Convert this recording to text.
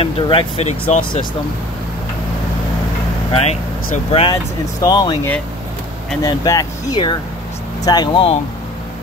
Direct fit exhaust system, right? So Brad's installing it, and then back here, tag along.